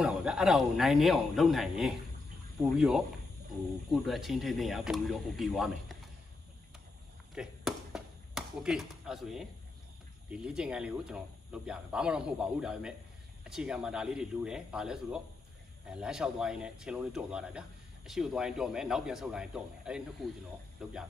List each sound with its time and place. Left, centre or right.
0.0 s speech: centre
7.3 s basketball bounce: centre
10.3 s speech: centre